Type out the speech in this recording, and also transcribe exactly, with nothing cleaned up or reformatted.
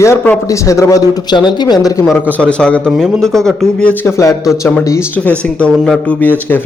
PR properties Hyderabad YouTube ఛానల్కి మీ అందరికీ మరొకసారి స్వాగతం. మీ ముందుకు ఒక టూ బిహెచ్కే ఫ్లాట్తో వచ్చామండి. ఈస్ట్ ఫేసింగ్తో ఉన్న టూ బిహెచ్కే.